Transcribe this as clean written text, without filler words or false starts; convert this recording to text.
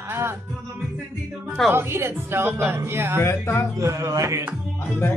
I'll eat it still, but yeah. Feta. I like it.